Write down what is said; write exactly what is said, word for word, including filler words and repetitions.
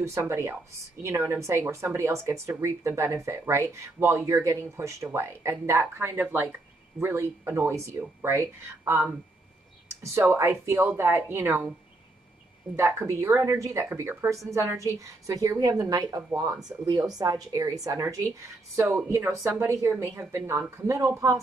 Somebody else, you know what I'm saying? Or somebody else gets to reap the benefit, right? While you're getting pushed away. And that kind of like really annoys you, right? Um, so I feel that, you know, that could be your energy, that could be your person's energy. So here we have the Knight of Wands, Leo, Sag, Aries energy. So, you know, somebody here may have been non-committal, possibly.